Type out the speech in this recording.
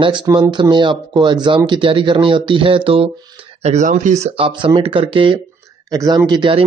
Next month में आपको exam की तैयारी करनी होती है, तो एग्ज़ाम फीस आप सबमिट करके एग्ज़ाम की तैयारी।